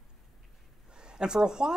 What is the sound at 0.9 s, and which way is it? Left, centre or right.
Speech, right.